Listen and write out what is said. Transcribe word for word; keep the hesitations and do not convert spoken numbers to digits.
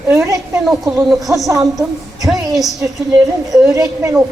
Öğretmen okulunu kazandım. Köy enstitülerin öğretmen